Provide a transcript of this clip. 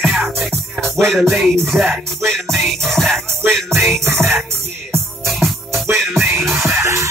Where the ladies at? Where the ladies at? Where the ladies at? Yeah. Where the ladies at?